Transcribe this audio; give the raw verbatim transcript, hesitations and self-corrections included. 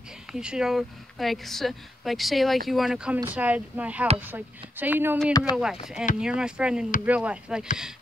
You should like, like say like you want to come inside my house. Like say you know me in real life and you're my friend in real life. Like.